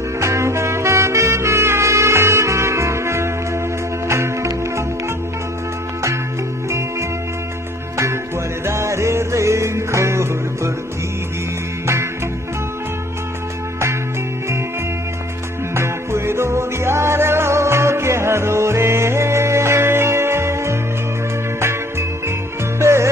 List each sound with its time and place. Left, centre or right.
0.2 s music: right
8.6 s music: right
11.8 s music: right
15.7 s music: right
22.8 s music: right